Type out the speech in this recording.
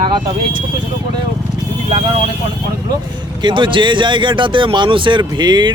লাগাতে হবে। এই ছোটো ছোটো করে যদি লাগানো অনেক অনেক অনেকগুলো। কিন্তু যে জায়গাটাতে মানুষের ভিড়।